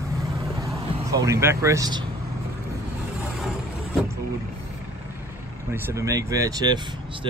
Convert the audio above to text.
Folding backrest. Forward. 27 meg VHF.